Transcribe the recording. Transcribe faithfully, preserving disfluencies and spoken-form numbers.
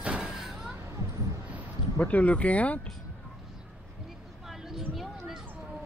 What are you looking at? We need to follow ninyo. We need to.